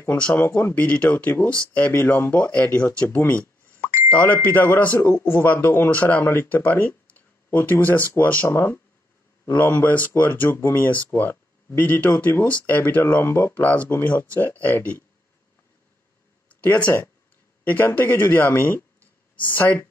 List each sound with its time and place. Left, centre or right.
0.2 s speech: left
3.2 s a sound: left
4.1 s speech: centre
16.4 s speech: centre